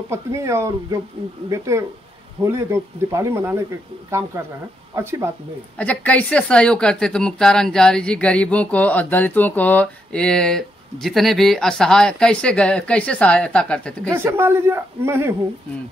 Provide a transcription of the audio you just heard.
पत्नी और जो बेटे होली जो दीपावली मनाने के काम कर रहे हैं, अच्छी बात नहीं है। अच्छा, कैसे सहयोग करते थे मुख्तार अंसारी जी गरीबों को और दलितों को, ये जितने भी असहाय, कैसे सहायता करते थे? जैसे मान लीजिए मैं ही हूँ,